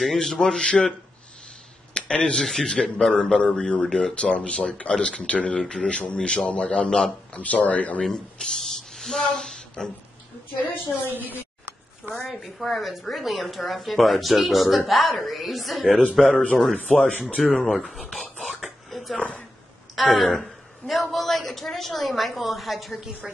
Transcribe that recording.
Changed a bunch of shit. And it just keeps getting better and better every year we do it. So I'm just like, I just continue the tradition with Michelle. I'm like, I'm sorry. I mean, well, traditionally you do. All right, before I was rudely interrupted, I changed the batteries. Yeah, this battery's already flashing too. I'm like, what the fuck? It's okay. Anyway. No, well, like, traditionally Michael had turkey for